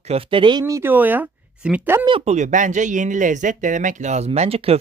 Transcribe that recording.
Köfte değil miydi o ya? Simitten mi yapılıyor? Bence yeni lezzet denemek lazım. Bence köfte.